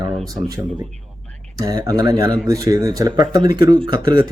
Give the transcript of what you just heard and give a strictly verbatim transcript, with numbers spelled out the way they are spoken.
സംശയം തോന്നി. അങ്ങനെ ഞാനെന്ത് ചെയ്തെന്ന് വെച്ചാൽ, പെട്ടെന്ന് എനിക്കൊരു കത്തൽ കത്തി.